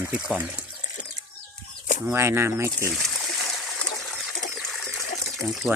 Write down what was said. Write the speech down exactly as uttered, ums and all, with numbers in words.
พี่ป๋อม ยังว่ายน้ำไม่เก่ง ยังกลัว